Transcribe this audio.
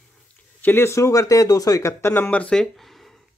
चलिए शुरू करते हैं 271 नंबर से।